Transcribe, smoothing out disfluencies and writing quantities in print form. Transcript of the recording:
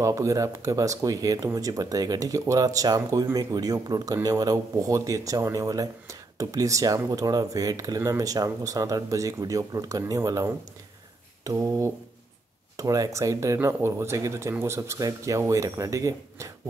आप अगर आपके पास कोई है तो मुझे बताइएगा, ठीक है। और आज शाम को भी मैं एक वीडियो अपलोड करने वाला हूँ, बहुत ही अच्छा होने वाला है, तो प्लीज़ शाम को थोड़ा वेट कर लेना। मैं शाम को 7-8 बजे एक वीडियो अपलोड करने वाला हूँ, तो थोड़ा एक्साइटेड रहना और हो सके तो चैनल को सब्सक्राइब किया हुआ ही रखना, ठीक है।